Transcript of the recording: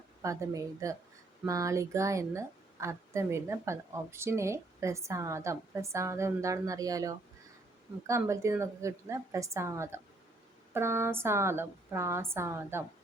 പദം എഴുത്. മാളിക എന്ന് അർത്ഥം വരുന്ന പദം. ഓപ്ഷൻ എ പ്രസാദം. പ്രസാദം എന്താണെന്നറിയാലോ, നമുക്ക് അമ്പലത്തിൽ നിന്നൊക്കെ കിട്ടുന്ന പ്രസാദം. പ്രാസാദം. പ്രാസാദം.